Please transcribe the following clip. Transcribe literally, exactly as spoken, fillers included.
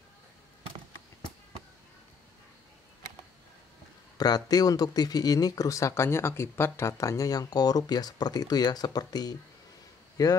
Berarti untuk T V ini kerusakannya akibat datanya yang korup ya, seperti itu ya, seperti ya.